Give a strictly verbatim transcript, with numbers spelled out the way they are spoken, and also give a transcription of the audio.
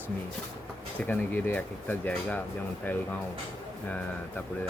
কাশ্মীর, সেখানে গেলে এক একটা জায়গা, যেমন পেহেলগাঁও, তারপরে।